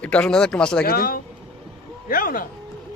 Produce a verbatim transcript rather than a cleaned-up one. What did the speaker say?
একটু আসুন দাদা, একটু মাছটা দেখিয়ে দিন। যাও না।